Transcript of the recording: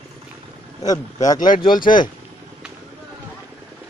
Backlight জ্বলছে।